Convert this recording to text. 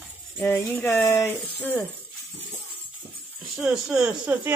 应该是这样。